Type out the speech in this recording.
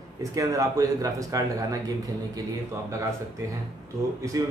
इसके अंदर आपको जैसे ग्राफिक्स कार्ड लगाना है गेम खेलने के लिए तो आप लगा सकते हैं। तो इसी में।